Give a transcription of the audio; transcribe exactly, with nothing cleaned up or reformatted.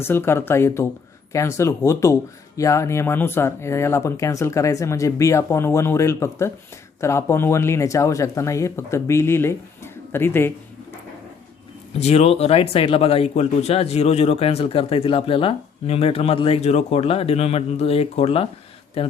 Cancel करता येतो, cancel होतो या नियमानुसार. याला आपण कॅन्सल करायचं आहे, म्हणजे बी अपॉन वन उरेल फक्त. तर अपॉन वन लिहिण्याची आवश्यकता नाही आहे, फक्त बी लिहिले. तर इथे झिरो राईट साईडला बघा, इक्वल टूच्या zero zero cancel करता येतील आपल्याला. न्युमिरेटरमधला एक झिरो खोडला, डिनोमिनेटरमधला एक खोडला. त्यानंतर.